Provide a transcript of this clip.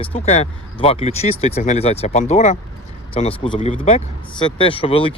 Не стукає. Два ключі, стоїть сигналізація Pandora. Це у нас кузов ліфтбек. Це те, що великий.